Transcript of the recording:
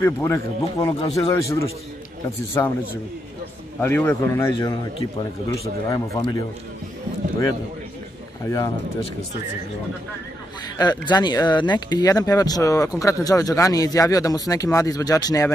Ponekad, bukvalno kad sve zavisi od društva. Kad si sam, recimo. Ali uvek ono naiđe ona ekipa, neka društva, kad ajmo familiju, po jedno. A ja na teška srca, kao ono. Đani, jedan pevač, konkretno Đole Đogani, je izjavio da mu se neki mladi izvođači ne jave.